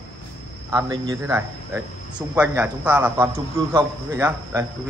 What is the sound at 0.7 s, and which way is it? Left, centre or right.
A man's voice, centre.